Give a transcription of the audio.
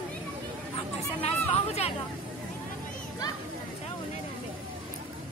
ऐसा मैच हो जाएगा। अच्छा होने रहने।